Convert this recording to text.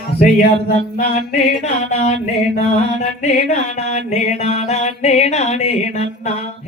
செய்யார் தன்னானே நானே நானே நானே நானே நானே நன்னா.